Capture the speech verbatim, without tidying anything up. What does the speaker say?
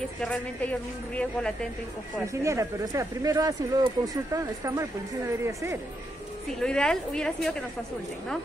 Es que realmente hay un riesgo latente y fuerte. Ingeniera, pero o sea, primero hacen, luego consultan, está mal, pues así no debería ser. Sí, lo ideal hubiera sido que nos consulten, ¿no?